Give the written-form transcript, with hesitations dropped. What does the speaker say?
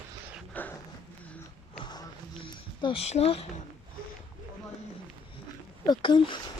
Arkadaşlar. Bakın.